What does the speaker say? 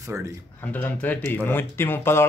30. 130, 130ഓളം.